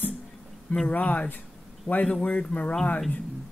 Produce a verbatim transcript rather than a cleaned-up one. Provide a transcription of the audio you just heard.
Mirage. Why the word mirage?